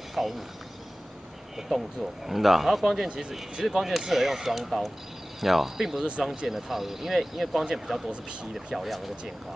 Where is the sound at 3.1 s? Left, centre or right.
Centre.